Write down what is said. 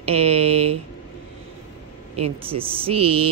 A into C.